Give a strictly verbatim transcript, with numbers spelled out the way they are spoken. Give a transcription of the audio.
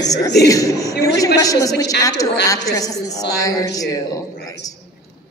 The, the original question was which actor or actress has inspired you? Right.